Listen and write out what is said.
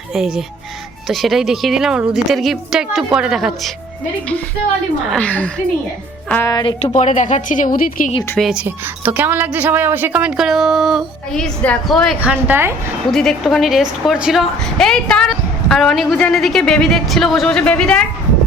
এই যে, তো সেটাই দেখিয়ে দিলাম। আর উদিতের গিফটটা একটু পরে দেখাচ্ছি। আর একটু পরে দেখাচ্ছি যে উদিত কি গিফট পেয়েছে। তো কেমন লাগছে সবাই অবশ্যই কমেন্ট করো। গাইস দেখো এখানটায় উদিত একটুখানি রেস্ট করছিল। এই তার আর অনেক উজান এদিকে বেবি দেখছিল বসে বসে। বেবি দেখ।